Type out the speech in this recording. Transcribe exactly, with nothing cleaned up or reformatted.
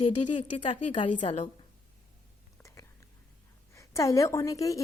গ্রেডেরই একটি চাকরি গাড়ি চালক। চাইলে অনেকেই।